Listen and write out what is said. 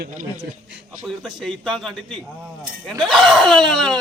അപ്പൊ ഇവിടുത്തെ ശൈത്താൻ കണ്ടിട്ട് എന്താ?